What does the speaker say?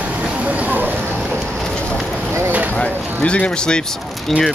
All right, music never sleeps. You can get